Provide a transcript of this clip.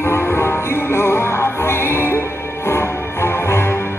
You know how I feel.